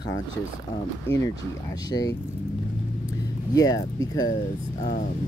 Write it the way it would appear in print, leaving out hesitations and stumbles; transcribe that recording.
Conscious energy, Ashe. Yeah, because